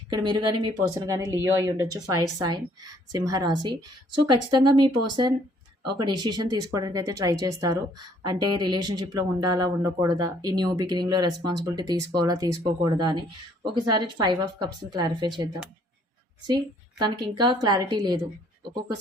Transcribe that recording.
ఇక్కడ మీరు కానీ మీ పర్సన్ కానీ లియో అయి ఉండొచ్చు, ఫైర్ సైన్, సింహరాశి. సో ఖచ్చితంగా మీ పర్సన్ ఒక డెసిషన్ తీసుకోవడానికి అయితే ట్రై చేస్తారు. అంటే రిలేషన్షిప్లో ఉండాలా, ఉండకూడదా, ఈ న్యూ బిగినింగ్లో రెస్పాన్సిబిలిటీ తీసుకోవాలా, తీసుకోకూడదా అని. ఒకసారి ఫైవ్ ఆఫ్ కప్స్ని క్లారిఫై చేద్దాం. సి, తనకి ఇంకా క్లారిటీ లేదు. ఒక్కొక్క.